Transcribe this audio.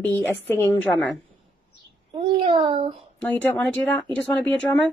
Be a singing drummer? No. No, you don't want to do that? You just want to be a drummer?